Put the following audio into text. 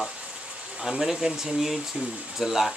I'm going to continue to